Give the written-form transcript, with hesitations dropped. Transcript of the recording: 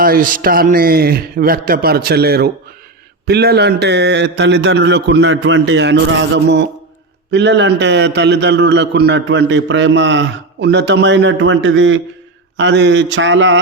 ఇష్టాన్ని వ్యక్తపరచలేరు. పిల్లలంటే తల్లిదండ్రులకు ఉన్నటువంటి అనురాగము, పిల్లలంటే తల్లిదండ్రులకు ఉన్నటువంటి ప్రేమ ఉన్నతమైనటువంటిది. అది చాలా.